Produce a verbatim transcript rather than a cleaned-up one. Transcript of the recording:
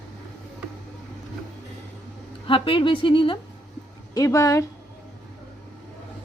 হাফের বেশি নিলাম। এবার।